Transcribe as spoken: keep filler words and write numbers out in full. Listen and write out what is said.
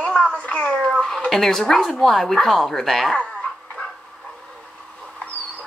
Hey, Mama's girl. And there's a reason why we call her that.